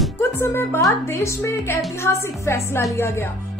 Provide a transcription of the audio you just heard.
कुछ समय बाद देश में एक ऐतिहासिक फैसला लिया गया।